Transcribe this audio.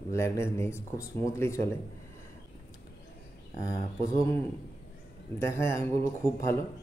ল্যাগনেস নেই, খুব স্মুথলি চলে। প্রথম দেখায় আমি বলবো খুব ভালো।